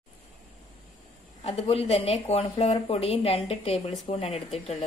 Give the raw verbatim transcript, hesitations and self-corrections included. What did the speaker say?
അതുപോലെ തന്നെ കോൺഫ്ലവർ പൊടിയും രണ്ട് ടേബിൾ സ്പൂണാണ് എടുത്തിട്ടുള്ളത്.